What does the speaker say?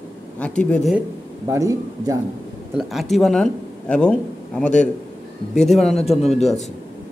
আটি বেঁধে বাড়ি যান। তাহলে আটি বানান এবং আমাদের বেঁধে বানানোর চন্দ্রবিন্দু আছে।